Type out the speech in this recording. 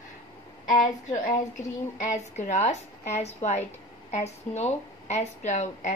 As green as grass, as white as snow, as proud.